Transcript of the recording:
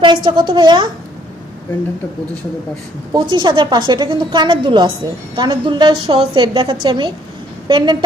প্রাইসটা কত ভাইয়া? পেন্ডেন্টটা 25,500। 25,500। এটা কিন্তু কানের দুল আছে, কানের দুলটা সহ সেট দেখাচ্ছি আমি। পেন্ডেন্টটা।